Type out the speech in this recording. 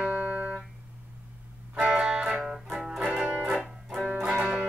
(no speech)